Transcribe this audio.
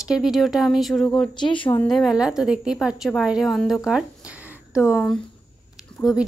আজকের ভিডিওটা আমি শুরু করছি সন্ধেবেলা। তো দেখতেই পাচ্ছ বাইরে অন্ধকার। তো পুরো।